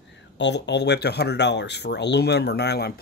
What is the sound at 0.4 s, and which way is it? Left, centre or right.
Speech, left.